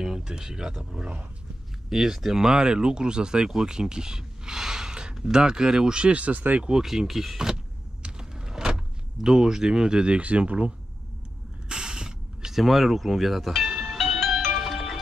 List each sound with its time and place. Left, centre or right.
0.0 s speech: centre
1.9 s speech: centre; by 6.6 s right
6.7 s speech: centre
8.0 s power windows: centre; by 10.7 s right
11.7 s mechanisms: centre
12.5 s speech: centre
13.7 s music: centre